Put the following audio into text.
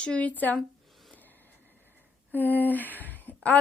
Е,